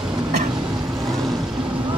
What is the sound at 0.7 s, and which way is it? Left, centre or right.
Vehicle, centre.